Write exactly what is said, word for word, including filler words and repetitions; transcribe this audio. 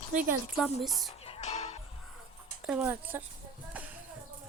Nereye geldik lan biz? Evet arkadaşlar.